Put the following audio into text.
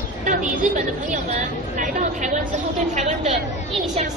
到底日本的朋友们来到台湾之后，对台湾的印象是？